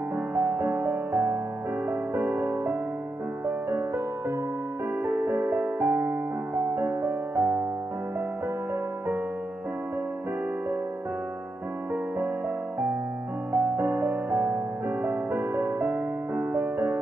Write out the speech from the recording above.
(no speech)